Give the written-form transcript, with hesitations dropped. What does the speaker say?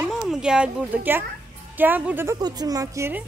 Tamam mı? Gel burada gel. Gel burada bak oturmak yeri.